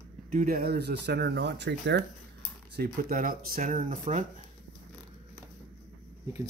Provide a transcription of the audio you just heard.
Doodad, there's a center notch right there. So you put that up center in the front. You can